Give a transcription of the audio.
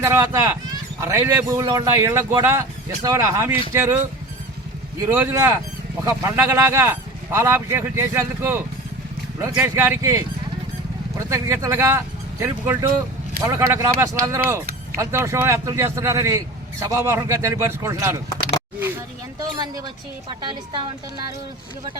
తర్వాత ఆ రైల్వే భూముల్లో ఉన్న ఇళ్లకు కూడా ఇస్తామని హామీ ఇచ్చారు. ఈ రోజున ఒక పండగలాగా పాలాభిషేకం చేసినందుకు లోకేష్ గారికి కృతజ్ఞతలుగా తెలుపుకుంటూ కొల్లకొండ గ్రామస్తులందరూ సంతోషం వ్యక్తం చేస్తున్నారని సభాముఖంగా తెలియపరుచుకుంటున్నారు. మరి ఎంతో మంది వచ్చి పట్టాలు ఇస్తామంటున్నారు, ఇవ్వటం.